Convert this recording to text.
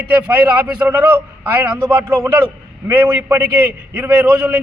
అయితే fire officer ఉన్నారో ఆయన అందుబాటులో ఉండడు. మేము ఇప్పటికీ 20 రోజుల నుంచి.